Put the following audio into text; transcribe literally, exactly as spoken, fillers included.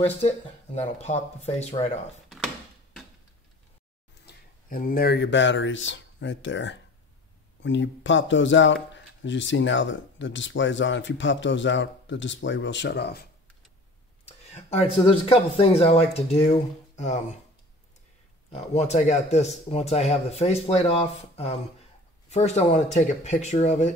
Twist it, and that'll pop the face right off. And there are your batteries right there. When you pop those out, as you see now that the display is on, if you pop those out, the display will shut off. All right, so there's a couple things I like to do. Um, uh, once I got this, once I have the faceplate off, um, first I want to take a picture of it.